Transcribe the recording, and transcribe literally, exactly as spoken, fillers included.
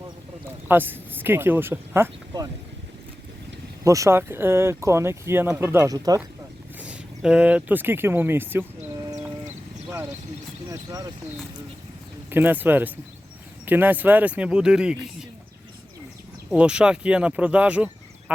Можу продати. А с- скільки лошак? А? Коник. Лошак, е, коник є на продажу, так? Так. Е, то скільки йому місяців? Е, вересень, десь кінець вересня вже. Кінець вересня. Кінець вересня буде рік. Вісім, вісім місяців. Лошак є на продажу.